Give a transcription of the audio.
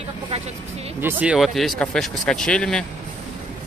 Здесь вот есть кафешка с качелями.